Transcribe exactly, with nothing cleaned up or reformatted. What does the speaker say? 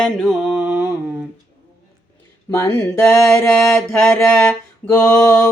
ಮಂದರಧರ ಗೋ.